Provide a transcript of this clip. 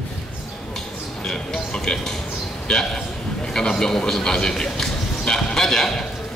Ya, oke. Ya, karena beliau mau presentasi ini. Nah, ingat ya.